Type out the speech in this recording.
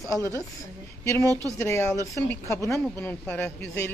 Alırız. 20-30 liraya alırsın. Bir kabına mı bunun para? 150.